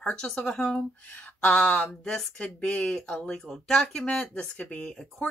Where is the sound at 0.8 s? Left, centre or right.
Left.